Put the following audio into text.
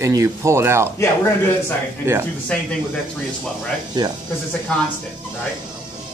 And you pull it out. Yeah, we're going to do that in a second. And do the same thing with that 3 as well, right? Yeah. Because it's a constant, right?